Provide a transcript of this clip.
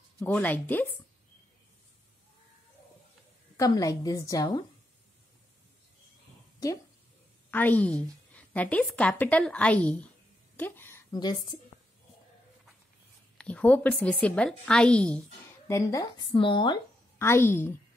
Go like this. Come like this down. Okay. I. That is capital I. Okay. I hope it's visible. I. Then the small I.